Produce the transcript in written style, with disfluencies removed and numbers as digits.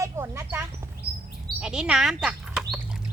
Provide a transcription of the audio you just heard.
ผลนะจ๊ะ อันนี้น้ำจ้ะ